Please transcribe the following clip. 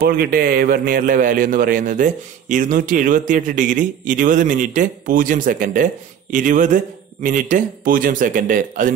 ഇപ്പോൾ കിട്ടിയ A വെർണിയറിലെ value എന്ന് പറയുന്നത് 278 degree 20 minute 0 second, 20 minute 0 second. അതിന്.